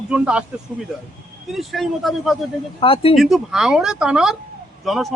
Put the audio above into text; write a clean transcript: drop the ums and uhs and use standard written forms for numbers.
লোকজনটা আসতে সুবিধা হয়, তিনি সেই মোতাবেক হয়তো ডেকেছেন। কিন্তু ভাঙড়ে তানার।